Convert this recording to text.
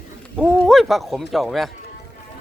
โอ้ยผักขมเจ้าแม่